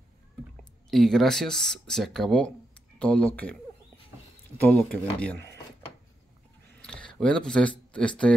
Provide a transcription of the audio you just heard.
Y gracias, se acabó todo lo que vendían. Bueno, pues este